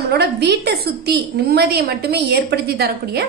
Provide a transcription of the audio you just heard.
நம்மளோட வீட்டை சுத்தி நிம்மதியை மட்டுமே ஏற்படுத்தி தரக்கூடிய